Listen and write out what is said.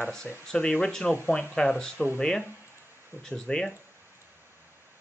Data set. So the original point cloud is still there, which is there.